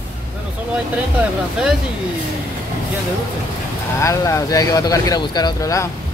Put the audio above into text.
Pero solo hay 30 de francés y 100 de dulce. Ala, o sea que va a tocar que ir a buscar a otro lado.